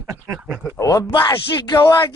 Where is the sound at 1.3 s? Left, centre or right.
Left.